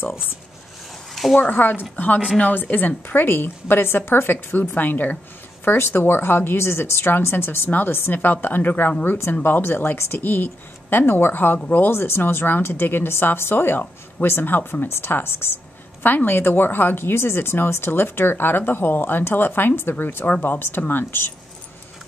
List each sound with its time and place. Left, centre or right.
1.1 s a sound: centre
1.4 s speech: left
5.7 s speech: left
11.9 s speech: left